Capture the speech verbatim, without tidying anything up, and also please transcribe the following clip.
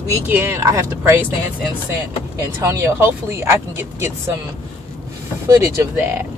Weekend, I have to praise dance in San Antonio. Hopefully I can get, get some footage of that.